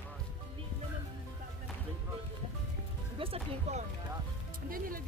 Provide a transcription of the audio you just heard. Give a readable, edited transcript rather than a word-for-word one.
Gusto ko. Hindi nila.